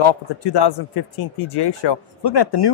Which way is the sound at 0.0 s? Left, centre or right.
Left.